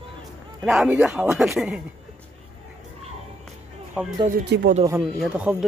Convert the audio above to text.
মানে আমিতো হাৱা নাই। শব্দজ্যোতি প্ৰদৰ্শন, ইয়াতে শব্দ।